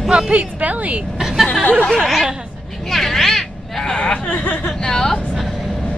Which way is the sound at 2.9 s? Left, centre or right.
Centre.